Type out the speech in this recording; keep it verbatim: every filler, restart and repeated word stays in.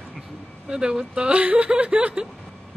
¿No te gustó?